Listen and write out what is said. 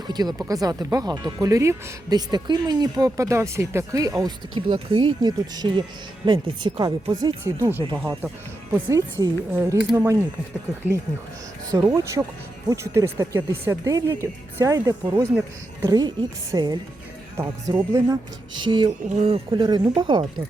Хотіла показати багато кольорів. Десь такий мені попадався і такий, а ось такі блакитні тут ще є. Гляньте, цікаві позиції, дуже багато позицій різноманітних таких літніх сорочок по 459. Ця йде по розмір 3XL. Так, зроблена. Ще є кольори, ну багато.